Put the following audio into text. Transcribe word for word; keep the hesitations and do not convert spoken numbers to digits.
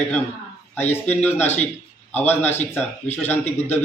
कार्यक्रम हा S P N news Nashik, आवाज नाशिकचा, विश्वशांती बुद्ध.